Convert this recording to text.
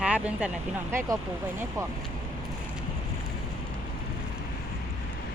าเป็นจั่งซั้นล่ะพี่น้อง ไคก็ปลูกไว้ในคอก